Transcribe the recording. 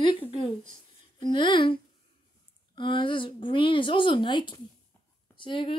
Goose. And then, this green is also Nike. See?